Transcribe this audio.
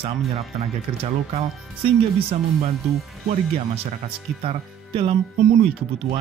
Menyerap tenaga kerja lokal sehingga bisa membantu warga masyarakat sekitar dalam memenuhi kebutuhan.